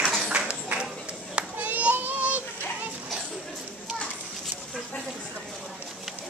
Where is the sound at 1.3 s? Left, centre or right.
Right.